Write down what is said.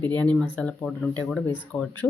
Biryani masala powder ఉంటే కూడా వేసుకోవచ్చు.